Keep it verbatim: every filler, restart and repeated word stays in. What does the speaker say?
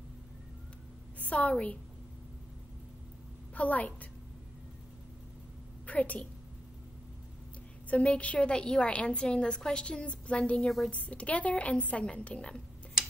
Sorry. Polite. Pretty. So make sure that you are answering those questions, blending your words together, and segmenting them.